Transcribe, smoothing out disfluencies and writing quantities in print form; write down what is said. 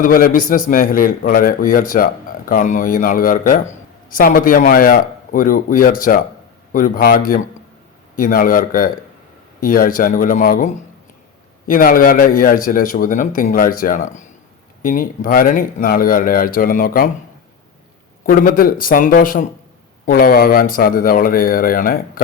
അതുപോലെ ബിസിനസ് മേഖലയിൽ വളരെ ഉയർച്ച കാണുന്നു ഈ നാളുകാർക്ക്. സാമ്പത്തികമായ ഒരു ഉയർച്ച, ഒരു ഭാഗ്യം ഈ നാളുകാർക്ക് ഈ ആഴ്ച അനുകൂലമാകും. ഈ നാളുകാരുടെ ഈ ആഴ്ചയിലെ ശുഭദിനം തിങ്കളാഴ്ചയാണ്. ഇനി ഭരണി നാളുകാരുടെ ആഴ്ചഫലം നോക്കാം. കുടുംബത്തിൽ സന്തോഷം ഉളവാകാൻ സാധ്യത വളരെയേറെയാണ്.